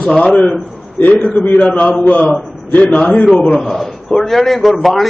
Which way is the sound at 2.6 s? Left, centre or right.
Left.